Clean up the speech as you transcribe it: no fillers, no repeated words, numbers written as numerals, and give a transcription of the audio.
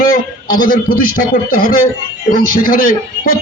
আমাদের প্রতিষ্ঠা করতে হবে এবং সেখানে।